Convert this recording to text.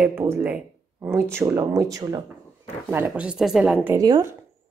Puzzle. Muy chulo, muy chulo. Vale, pues este es del anterior.